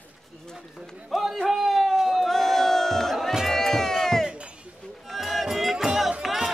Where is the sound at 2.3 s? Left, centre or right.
Centre.